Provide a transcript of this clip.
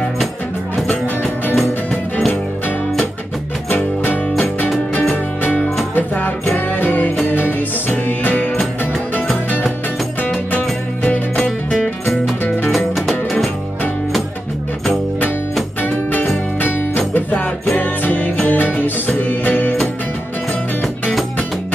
Without getting any sleep. Without getting any sleep.